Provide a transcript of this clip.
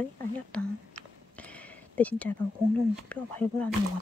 아니었다. 근데 진짜 약간 공룡 뼈 발굴하는 것 같아.